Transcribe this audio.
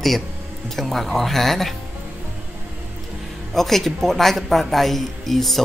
ទៀតអញ្ចឹងបានអល់50ណា។ OK ចំពោះដៃគាត់ប្រើដៃ ISO។